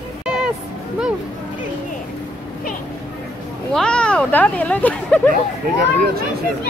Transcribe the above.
Yes, move. Wow, Daddy, look. Yeah, they got real cheese here.